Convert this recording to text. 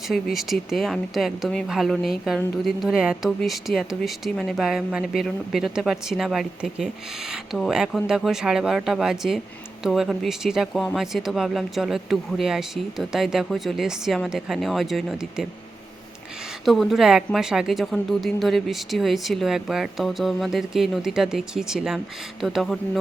বৃষ্টিতে আমি তো একদমই ভালো নেই, কারণ দুদিন ধরে এত বৃষ্টি এত বৃষ্টি, মানে মানে বেরোতে পারছি না বাড়ির থেকে। তো এখন দেখো 12:30 বাজে, তো এখন বৃষ্টিটা কম আছে, তো ভাবলাম চলো একটু ঘুরে আসি। তো তাই দেখো চলে এসেছি আমাদের এখানে অজয় নদীতে। তো বন্ধুরা, এক মাস আগে যখন দুদিন ধরে বৃষ্টি হয়েছিল একবার, তো তোমাদেরকে এই নদীটা দেখিয়েছিলাম। তো তখন।